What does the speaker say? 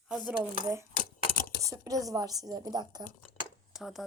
Hazır olun be. Sürpriz var size. Bir dakika. Ta ta.